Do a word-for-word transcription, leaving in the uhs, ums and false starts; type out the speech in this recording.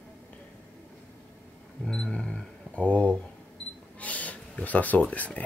うん、おー、良さそうですね。